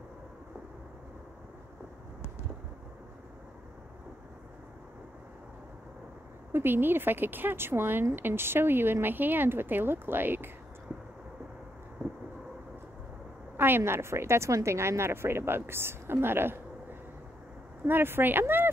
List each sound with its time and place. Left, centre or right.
6.5 s a woman's voice: right
13.6 s a woman's voice: right
17.8 s a woman's voice: right